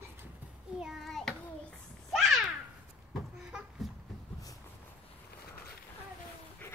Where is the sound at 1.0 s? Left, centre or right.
Centre.